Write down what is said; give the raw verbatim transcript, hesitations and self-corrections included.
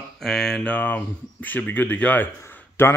And um, she'll be good to go. Don't